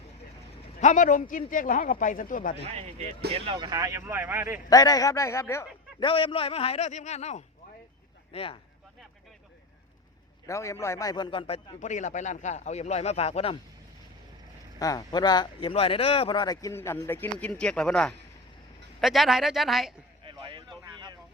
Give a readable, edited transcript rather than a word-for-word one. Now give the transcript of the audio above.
เฮามาดมกลิ่นเจ๊กแล้วเฮาก็ไปซะตัวบัดนี้ ไม่เห็นเราก็หาเอ็มร้อยมาดิ ได้ ได้ครับ ได้ครับ เดี๋ยวเอ็มร้อยมาให้เด้อทีมงานเฮา เนี่ย เดี๋ยวเอ็มร้อยมาให้เพิ่นก่อนไป พอดีละไปร้านค้า เอาเอ็มร้อยมาฝากเพิ่นนำ เพิ่นว่าเอ็มร้อยเด้อ เพิ่นว่าได้กินอัน ได้กินเจ๊กแล้วเพิ่นว่า เดี๋ยวจัดให้ เดี๋ยวจัดให้ ไอ้ร้อยบ่มี